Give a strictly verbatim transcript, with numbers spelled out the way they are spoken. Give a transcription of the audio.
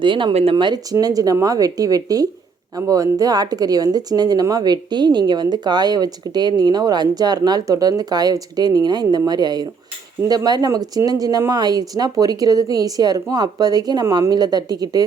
நம்ம இந்த மாதிரி சின்ன சின்னமாக வெட்டி வெட்டி நம்ம வந்து ஆட்டுக்கறியை வந்து சின்ன சின்னமாக வெட்டி நீங்கள் வந்து காய வச்சுக்கிட்டே இருந்தீங்கன்னா, ஒரு அஞ்சாறு நாள் தொடர்ந்து காய வச்சுக்கிட்டே இருந்தீங்கன்னா இந்த மாதிரி ஆயிரும். இந்த மாதிரி நமக்கு சின்ன சின்னமாக ஆயிடுச்சுன்னா பொரிக்கிறதுக்கும் ஈஸியாக இருக்கும். அப்போதைக்கு நம்ம அம்மியில் தட்டிக்கிட்டு.